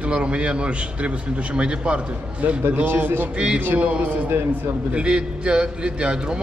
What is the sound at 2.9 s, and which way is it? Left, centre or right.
Speech, right.